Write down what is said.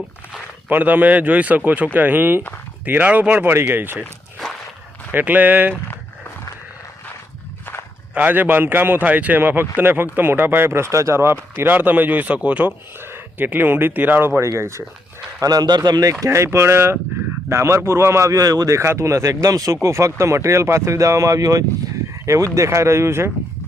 પણ તમે જોઈ શકો છો કે અહીં તિરાડો પણ પડી ગઈ છે. એટલે આ જે બાંધકામો થાય છે એમાં ફક્ત ને ફક્ત મોટા પાયે ભ્રષ્ટાચારો. આ તિરાડ તમે જોઈ શકો છો, કેટલી ઊંડી તિરાડો પડી ગઈ છે અને અંદર તમને ક્યાંય પણ ડામર પૂરવામાં આવ્યું હોય એવું દેખાતું નથી. એકદમ સૂકું, ફક્ત મટીરિયલ પાથરી દેવામાં આવ્યું હોય એવું જ દેખાઈ રહ્યું છે.